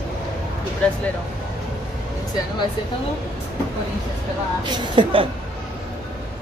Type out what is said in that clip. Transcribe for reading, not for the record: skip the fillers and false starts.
Do Brasileirão. Esse ano vai ser pelo Corinthians, pela arte.